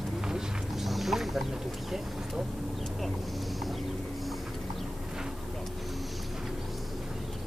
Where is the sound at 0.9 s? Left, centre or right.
Centre.